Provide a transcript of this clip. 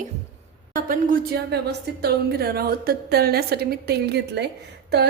आपण गुजिया व्यवस्थित तळून घेणार आहोत. तर तळण्यासाठी मी तेल घेतलंय. तर.